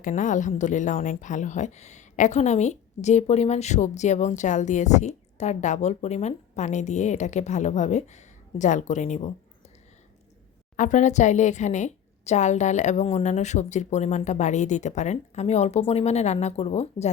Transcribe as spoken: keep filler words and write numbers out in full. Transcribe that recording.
না, আলহামদুলিল্লাহ অনেক ভালো হয়। এখন আমি যে পরিমাণ সবজি এবং চাল দিয়েছি তার ডাবল পরিমাণ পানি দিয়ে এটাকে ভালোভাবে জাল করে নিব। আপনারা চাইলে এখানে চাল, ডাল এবং অন্যান্য সবজির পরিমাণটা বাড়িয়ে দিতে পারেন। আমি অল্প পরিমাণে রান্না করব।